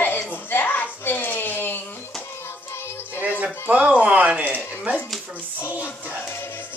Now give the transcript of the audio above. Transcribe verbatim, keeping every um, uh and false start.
What is that thing? It has a bow on it. It must be from Santa.